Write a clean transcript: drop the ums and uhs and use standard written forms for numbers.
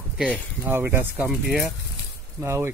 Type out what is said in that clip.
Okay, now it has come here. Now we